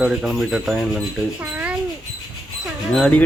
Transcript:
அப்படியே கிளம்பிட்டேன் ட்ரெயின்லன்ட்டு. நான் அடிக்கடி.